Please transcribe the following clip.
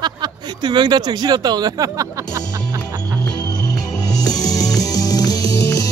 두 명 다 정신없다 오늘.